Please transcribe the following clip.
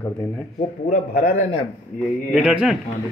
कर देना है। वो पूरा भरा रहना है ये डिटर्जेंट।